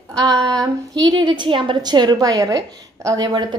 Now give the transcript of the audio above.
ഈ രീതിയിൽ ചെയ്യാൻ പറ്റുന്ന ചെറുപയർ, അതേപോലെ തന്നെ.